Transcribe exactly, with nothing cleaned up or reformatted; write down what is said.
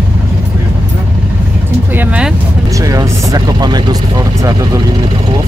Dziękuję bardzo. Dziękujemy. Przejazd z Zakopanego z dworca do Doliny Chochołowskiej.